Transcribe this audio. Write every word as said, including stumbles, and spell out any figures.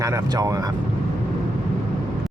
านแบบจองอะครับ